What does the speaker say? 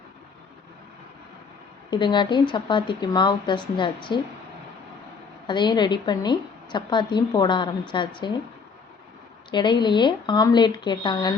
இதுங்காட்டியும் சப்பாத்திக்கு மாவு பிசைஞ்சாச்சு. அதையும் ரெடி பண்ணி சப்பாத்தியும் போட ஆரம்பித்தாச்சு. இடையிலையே ஆம்லேட் கேட்டாங்கன்னு.